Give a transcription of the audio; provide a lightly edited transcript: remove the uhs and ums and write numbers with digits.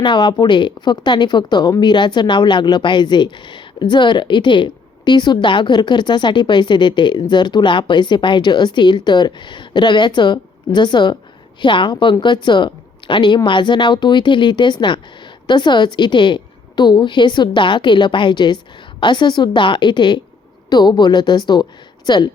नावापुढे फक्त आणि फक्त मीराचं नाव लागलं पाहिजे. जर इथे ती सुद्धा घरखर्चासाठी पैसे देते, जर तुला पैसे पाहिजे असतील तर रव्याचं जसं ह्या पंकजचं आणि माझं नाव तू इथे लिहितेस ना, तसंच इथे तू हे सुद्धा केलं पाहिजेस, असं सुद्धा इथे तो बोलत असतो. चल.